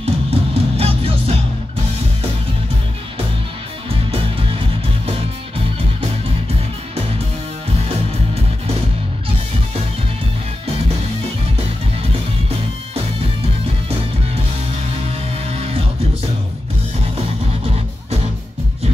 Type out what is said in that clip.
Help yourself. Help yourself.